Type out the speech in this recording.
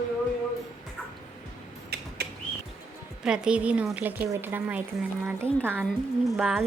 ప్రతిదీ నోట్లకే పెట్టడం అవుతుంది అనమాట. ఇంకా అన్ని బాగా.